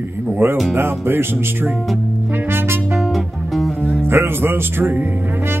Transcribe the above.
Well, now Basin Street is the street.